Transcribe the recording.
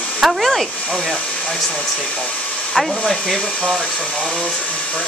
Oh, really? Oh yeah, excellent staple. One of my favorite products for models and for